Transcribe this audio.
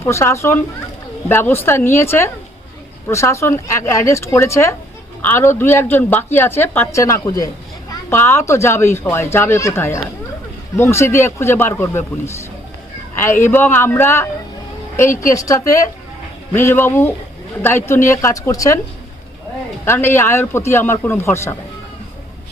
প্রশাসন ব্যবস্থা নিয়েছে, প্রশাসন এক অ্যারেস্ট করেছে, আরও দুই একজন বাকি আছে, পাচ্ছে না খুঁজে। পা তো যাবেই, সবাই যাবে কোথায় আর, বংশী দিয়ে খুঁজে বার করবে পুলিশ। এবং আমরা এই কেসটাতে মেজবাবু দায়িত্ব নিয়ে কাজ করছেন, কারণ এই আয়ের প্রতি আমার কোনো ভরসা নেই।